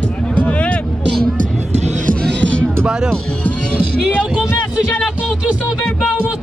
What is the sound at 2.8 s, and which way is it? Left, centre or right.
Speech, centre.